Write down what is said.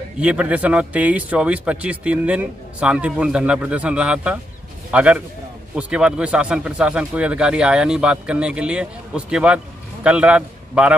ये प्रदर्शन और 23, 24, 25 3 दिन शांतिपूर्ण धरना प्रदर्शन रहा था। अगर उसके बाद कोई शासन प्रशासन कोई अधिकारी आया नहीं बात करने के लिए। उसके बाद कल रात 12